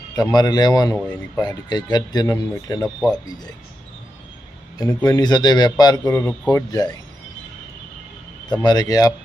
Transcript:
તમારે લેવાનું હોય એની પાસેથી કંઈ ગત જન્મનું, એટલે નફો આપી જાય. અને કોઈની સાથે વેપાર કરો તો ખોટ જાય. તમારે કંઈ.